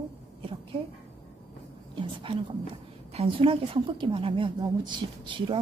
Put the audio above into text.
이렇게 연습하는 겁니다. 단순하게 선 긋기만 하면 너무 지루하고.